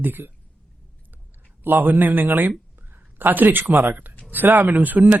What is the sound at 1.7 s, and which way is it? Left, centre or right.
Speech, right.